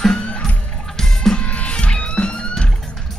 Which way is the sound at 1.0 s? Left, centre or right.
Centre.